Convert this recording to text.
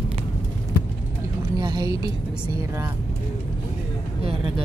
Ihur ni aha i di, bisa hira. Hira.